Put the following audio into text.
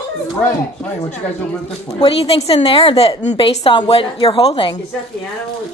Brian, what you guys do with this one? What do you think's in there that based on what you're holding? Is that the animal?